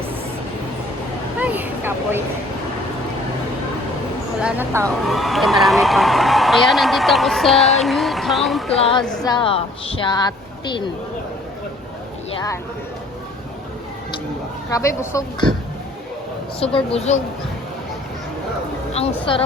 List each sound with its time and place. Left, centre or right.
1.4 s vehicle: centre
4.4 s a man's voice: centre
8.8 s a woman's voice: left
14.7 s speech: centre
16.6 s a woman's voice: left
18.9 s a woman's voice: left